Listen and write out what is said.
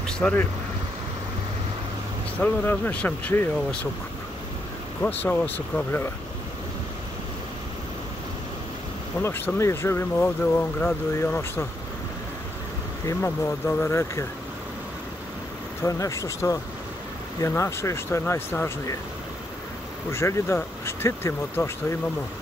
U stvari, stalno razmišljam čiji je ovo sukob. Ko se ovo sukobljava? Ono što mi živimo ovde u ovom gradu i ono što imamo od ove reke, to je nešto što je naše i što je najsnažnije. U želji da štitimo to što imamo,